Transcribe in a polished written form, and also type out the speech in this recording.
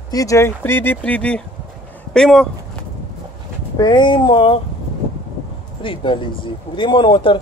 TJ, pridi, pridi. Pejmo. Pejmo. Pridna Lizi. Gremo noter.